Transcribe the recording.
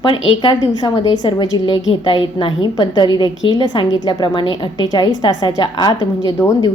पण एकाच दिवसामध्ये सर्व जिल्हे घेता येत नाही, पण तरी देखील सांगितल्याप्रमाणे 48 तासाच्या आत म्हणजे 2 दिवस.